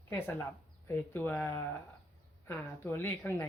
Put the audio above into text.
แค่สลับไอตัวเลขข้างใน